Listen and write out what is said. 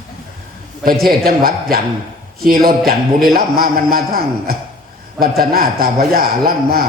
ไปเทศจังหวัดจันทร์ขี่รถจันทร์บุรีรัมย์มามันมาทั้ง วัฒนาตาพญาอลันมา